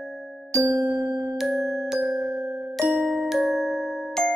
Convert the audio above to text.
(no speech)